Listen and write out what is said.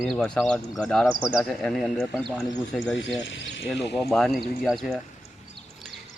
વસાવા ગડારા ખોદ્યા છે, એની અંદર પણ પાણી ઘૂસાઈ ગઈ છે. એ લોકો બહાર નીકળી ગયા છે.